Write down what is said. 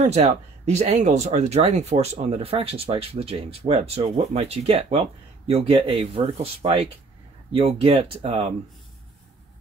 Turns out these angles are the driving force on the diffraction spikes for the James Webb. So what might you get? Well, you'll get a vertical spike. You'll get